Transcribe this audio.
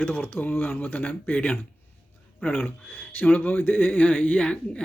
ഇത് പുറത്ത് പോകുമ്പോൾ കാണുമ്പോൾ തന്നെ പേടിയാണ് പല ആളുകളും. പക്ഷെ നമ്മളിപ്പോൾ ഇത് ഈ.